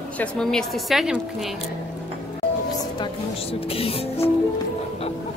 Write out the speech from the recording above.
Сейчас мы вместе сядем к ней. Опс, так, наш suitcase.